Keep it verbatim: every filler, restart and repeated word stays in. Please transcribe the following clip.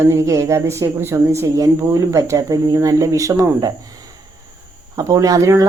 എനിക്ക് ഏകാദശിയെക്കുറിച്ചൊന്നും ചെയ്യാൻ പോലും പറ്റാത്തതിൽ എനിക്ക് നല്ല വിഷമമുണ്ട്. അപ്പോൾ അതിനുള്ള.